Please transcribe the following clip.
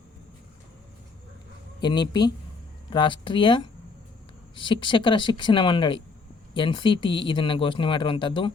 NEP ರಾಷ್ಟ್ರೀಯ ಶಿಕ್ಷಕರ ಶಿಕ್ಷಣ ಮಂಡಳಿ NCTE ಇದನ್ನು ಘೋಷಣೆ ಮಾಡಿರುವಂಥದ್ದು.